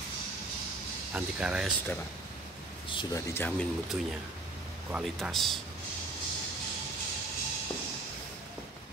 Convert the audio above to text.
Antika Raya, saudara, sudah dijamin mutunya, kualitas.